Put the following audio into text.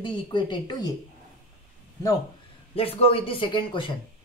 Be equated to A. Now let's go with the second question.